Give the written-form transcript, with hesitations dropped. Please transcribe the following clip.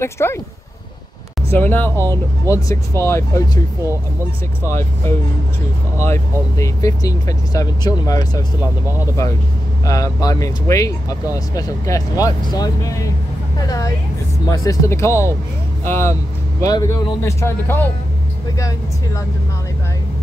Next train. So we're now on 165024 and 165025 on the 1527 Chiltern Railway service to London Marylebone. By means we, I've got a special guest right beside me. Hello. It's my sister Nicole. Where are we going on this train, Nicole? We're going to London Marylebone.